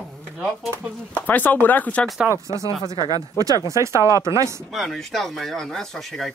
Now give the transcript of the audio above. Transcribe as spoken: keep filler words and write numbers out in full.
Já vou fazer. Faz só o buraco, o Thiago instala, senão vocês vão fazer cagada. Ô, Thiago, consegue instalar lá pra nós? Mano, instala, mas ó, não é só chegar e